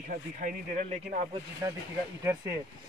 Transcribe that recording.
दिखाई नहीं दे रहा, लेकिन आपको जितना दिखेगा इधर से।